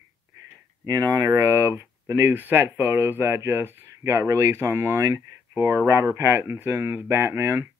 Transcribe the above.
In honor of the new set photos that just got released online for Robert Pattinson's Batman.